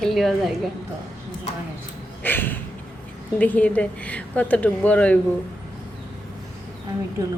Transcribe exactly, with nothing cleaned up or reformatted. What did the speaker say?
লিওয়া জায়গা। দেখি এটা কতটুকু বড় হইব। আমি।